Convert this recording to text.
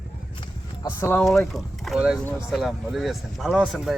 আসসালামু আলাইকুম। ওয়ালাইকুম আসসালাম, ভালোই আছেন? ভালো আছেন ভাই?